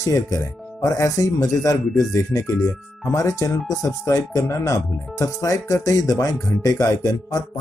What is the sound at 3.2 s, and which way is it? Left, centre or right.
Speech, left.